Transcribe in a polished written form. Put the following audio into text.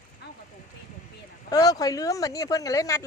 เอาก็ตรงเป๊ะตรงเป๊ะนะ เออข่อยลืมบัดนี้เพิ่นก็เลยนัด